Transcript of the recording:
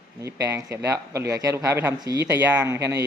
นี่แปลงเสร็จแล้วก็เหลือแค่ลูกค้าไปทำสีใส่ยางแค่นั้นเอง